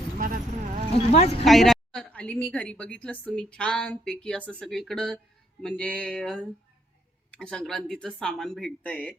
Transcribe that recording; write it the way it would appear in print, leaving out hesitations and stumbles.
कायरा आली मी घरी, बघितलंच तुम्ही, छानपैकी असं सगळीकडं म्हणजे संक्रांतीचं सामान भेटतंय.